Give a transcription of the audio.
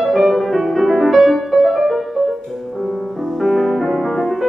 (no speech)